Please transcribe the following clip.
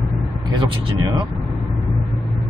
계속 직진이요.